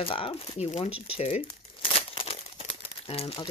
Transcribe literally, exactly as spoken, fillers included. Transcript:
You wanted to, um, I'll